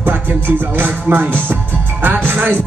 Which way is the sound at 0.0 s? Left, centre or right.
Right.